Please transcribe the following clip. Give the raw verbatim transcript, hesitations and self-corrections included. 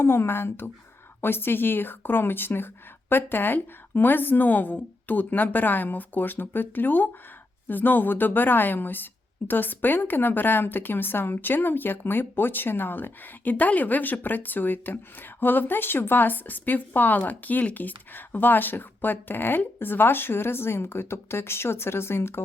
Моменту ось цієї кромочних петель ми знову тут набираємо в кожну петлю, знову добираємось до спинки, набираємо таким самим чином, як ми починали. І далі ви вже працюєте. Головне, щоб у вас співпала кількість ваших петель з вашою резинкою. Тобто, якщо це резинка